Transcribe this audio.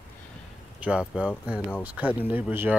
Drive belt, and I was cutting the neighbor's yard.